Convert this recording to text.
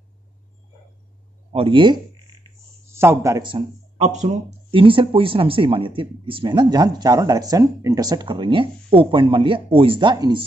और ये south direction. अब सुनो, इनिशियल पोजीशन हमसे ही मानी जाती है इसमें, है ना, जहां चारों डायरेक्शन इंटरसेक्ट कर रही हैं, ओ पॉइंट मान लिया, O is the initial.